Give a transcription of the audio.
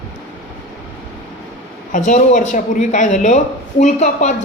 हजारो वर्षापूर्वी काय झालं? उल्कापात.